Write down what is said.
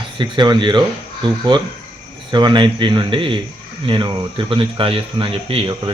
67024793 నుండి నేను తిరుపతి నుంచి కాల్ చేస్తున్నా అని చెప్పి ఒక.